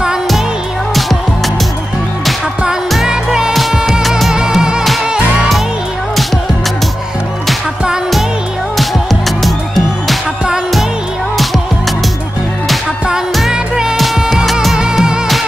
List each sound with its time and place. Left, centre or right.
3.1 s music: centre
8.7 s music: centre
13.5 s music: centre
14.3 s music: centre
14.8 s music: centre